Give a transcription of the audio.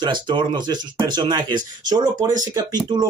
trastornos de sus personajes. Solo por ese capítulo.